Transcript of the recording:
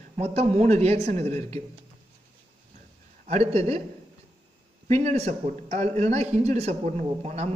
மொத்தம் 3 ரியாக்ஷன் இதில் இருக்குது. அடுத்தது பின்னடு சப்போர்ட் இல்லைனா ஹிஞ்சடு சப்போர்ட்னு வைப்போம். நம்ம.